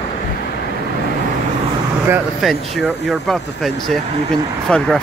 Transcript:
About the fence, you're above the fence here. You can photograph.